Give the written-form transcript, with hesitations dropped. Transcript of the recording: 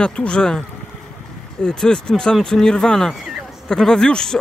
Naturze, co jest tym samym co nirwana. Tak naprawdę już.